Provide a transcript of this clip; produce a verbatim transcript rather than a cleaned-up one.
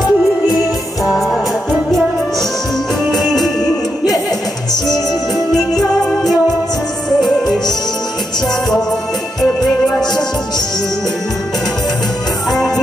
去，三点是你，情你感动出世时，请讲的话我相信。爱。